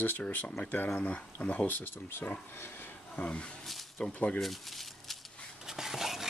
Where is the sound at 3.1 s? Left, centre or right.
Left.